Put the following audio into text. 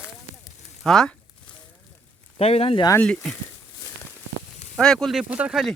हा, त्यावेळी आणली आणली. अय कुलदीप, उतर खाली.